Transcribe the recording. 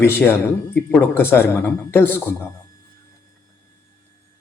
విషయాలు ఇప్పుడు ఒక్కసారి మనం తెలుసుకుందాం.